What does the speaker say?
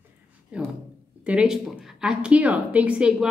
Ó, 3 pontos. Aqui, ó, tem que ser igual.